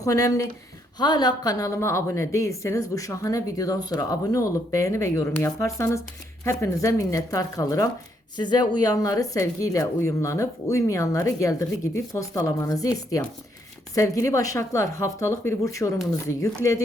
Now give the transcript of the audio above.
Önemli. Hala kanalıma abone değilseniz bu şahane videodan sonra abone olup beğeni ve yorum yaparsanız hepinize minnettar kalırım. Size uyanları sevgiyle uyumlanıp uymayanları geldiği gibi postalamanızı istiyorum. Sevgili Başaklar, haftalık bir burç yorumunuzu yükledim.